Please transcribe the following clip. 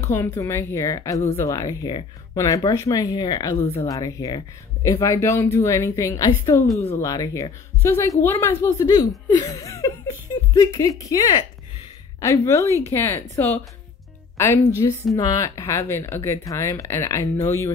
Comb through my hair, I lose a lot of hair. When I brush my hair, I lose a lot of hair. If I don't do anything, I still lose a lot of hair. So it's like, what am I supposed to do? Like, I can't. I really can't. So I'm just not having a good time. And I know you were